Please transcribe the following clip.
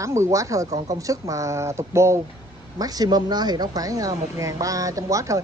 80W thôi, còn công suất mà turbo maximum nó thì nó khoảng 1300W thôi.